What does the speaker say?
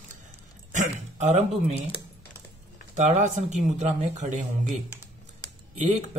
आरंभ में ताड़ासन की मुद्रा में खड़े होंगे। एक